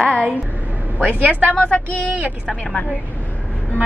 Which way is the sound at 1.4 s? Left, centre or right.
Left.